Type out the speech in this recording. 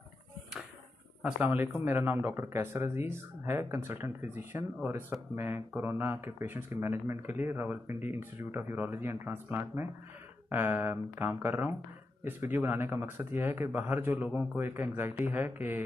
अस्सलाम वालेकुम, मेरा नाम डॉक्टर कैसर अज़ीज़ है, कंसल्टेंट फिजिशियन, और इस वक्त मैं कोरोना के पेशेंट्स के मैनेजमेंट के लिए Rawalpindi institute of urology and transplant में काम कर रहा हूँ। इस वीडियो बनाने का मकसद यह है कि बाहर जो लोगों को एक एंग्जाइटी है कि।